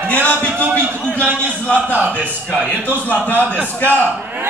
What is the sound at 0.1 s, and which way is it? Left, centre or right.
Speech, left.